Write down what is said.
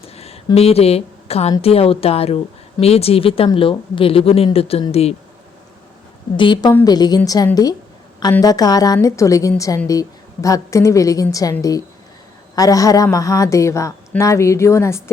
మీరే కాంతి అవుతారు. మీ జీవితంలో వెలుగు నిండుతుంది. దీపం వెలిగించండి, అంధకారాన్ని తొలగించండి, భక్తిని వెలిగించండి. హరహర మహాదేవ. నా వీడియో నచ్చితే.